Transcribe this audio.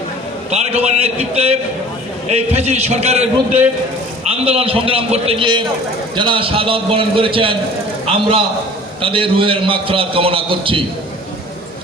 তারেক রহমানের নেতৃত্বে এই ফ্যাসিস্ট সরকারের বিরুদ্ধে আন্দোলন সংগ্রাম করতে গিয়ে যারা শাহাদাত বরণ করেছেন, আমরা তাদের রুহের মাগফিরাত কামনা করছি।